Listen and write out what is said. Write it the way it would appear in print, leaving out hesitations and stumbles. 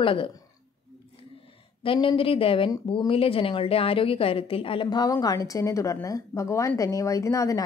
ഉള്ളത്. ധന്വന്തരി ദേവൻ ഭൂമിയിലെ ജനങ്ങളുടെ ആരോഗ്യകാര്യത്തിൽ അലംഭാവം കാണിച്ചതിനെ തുടർന്ന് ഭഗവാൻ തന്നെ വൈദ്യനാഥനായി.